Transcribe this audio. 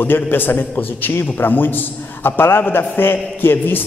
Poder do pensamento positivo para muitos, a palavra da fé que é vista.